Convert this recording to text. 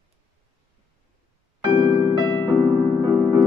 (no speech)